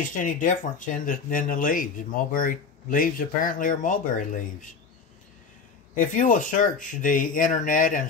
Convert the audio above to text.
Any difference in the leaves. Mulberry leaves apparently are mulberry leaves. If you will search the internet and